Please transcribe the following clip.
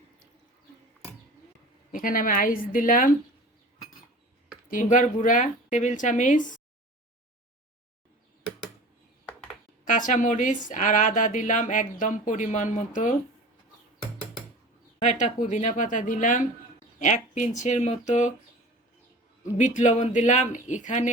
এখানে আমি আইস দিলাম, সুগার গুঁড়া টেবিল চামচ, কাঁচামরিচ আর আদা দিলাম একদম পরিমাণ মতো, একটা পুদিনা পাতা দিলাম, 1 পিঞ্চের মতো বিট লবণ দিলাম। এখানে।